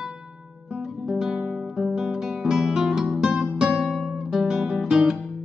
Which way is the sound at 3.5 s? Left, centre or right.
Centre.